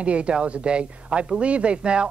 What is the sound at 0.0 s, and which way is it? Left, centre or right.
Speech, right.